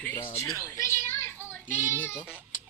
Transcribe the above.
Grabe. Init oh.